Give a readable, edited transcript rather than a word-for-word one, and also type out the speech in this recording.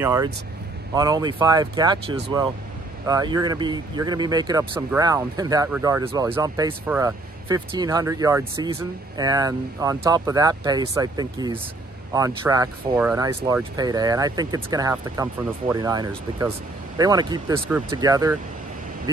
Yards on only 5 catches, well, you're going to be making up some ground in that regard as well. He's on pace for a 1,500-yard season, and on top of that pace, I think he's on track for a nice large payday. And I think it's going to have to come from the 49ers because they want to keep this group together.